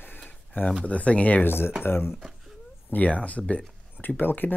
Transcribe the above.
But the thing here is that, yeah, it's a bit. Do Belkin